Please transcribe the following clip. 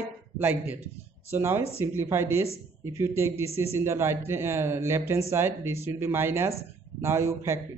Like that. So now I simplify this. If you take this is in the right left hand side, this will be minus. Now you